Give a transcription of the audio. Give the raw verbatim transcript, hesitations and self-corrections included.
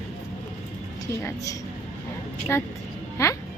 ঠিক আছে। হ্যাঁ।